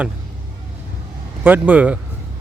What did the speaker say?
เบิดมื้อ